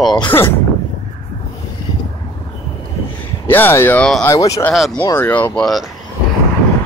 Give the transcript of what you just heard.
Yeah, yo, I wish I had more, yo, but.